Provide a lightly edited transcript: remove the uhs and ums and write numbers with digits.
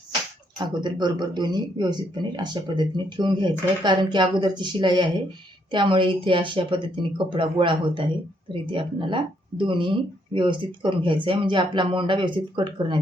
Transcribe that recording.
अगोदर बरोबर दोन्ही व्यवस्थितपणे अशा पद्धतीने ठेवून घ्यायचं आहे, कारण की अगोदरची शिलाई आहे त्यामुळे इथे अशा पद्धतीने कपडा गोळा होत आहे. तर इथे आपल्याला दोन्ही व्यवस्थित करून घ्यायचं आहे, म्हणजे आपला मोंडा व्यवस्थित कट करण्यात.